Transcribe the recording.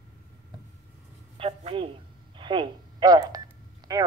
G, C, S.